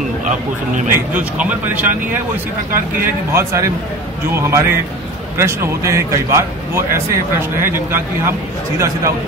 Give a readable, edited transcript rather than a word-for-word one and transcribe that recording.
आपको सुनने में नहीं, जो कॉमन परेशानी है वो इसी प्रकार की है कि बहुत सारे जो हमारे प्रश्न होते हैं कई बार वो ऐसे प्रश्न हैं जिनका कि हम सीधा सीधा उत्तर।